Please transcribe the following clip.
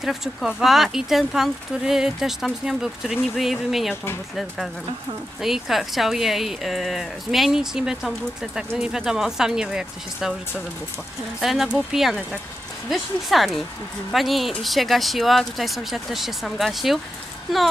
Krawczukowa i ten pan, który też tam z nią był, który niby jej wymieniał tą butlę z gazem. No i chciał jej zmienić niby tą butlę, tak, no nie wiadomo, on sam nie wie, jak to się stało, że to wybuchło. Ale no był pijany, tak. Wyszli sami. Pani się gasiła, tutaj sąsiad też się sam gasił. No.